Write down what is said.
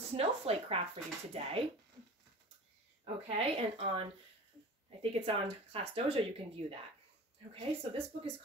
Snowflake craft for you today. Okay, and on, I think it's on ClassDojo, you can view that. Okay, so this book is